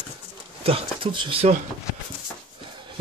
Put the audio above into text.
Так, тут же все.